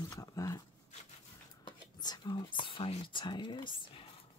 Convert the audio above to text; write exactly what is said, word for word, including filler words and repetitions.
Got that towards photos.